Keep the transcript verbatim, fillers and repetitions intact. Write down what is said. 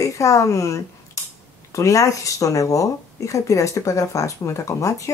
Είχα, τουλάχιστον εγώ, είχα επηρεαστεί που έγραφα, ας πούμε, τα κομμάτια.